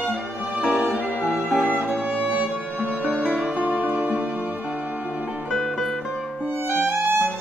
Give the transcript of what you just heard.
(no speech)